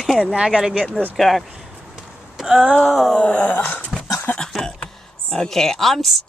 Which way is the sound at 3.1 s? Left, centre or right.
Left.